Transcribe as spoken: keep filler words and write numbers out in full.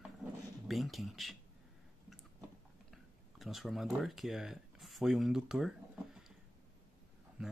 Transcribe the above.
Bem quente. O transformador, que é, foi um indutor, né?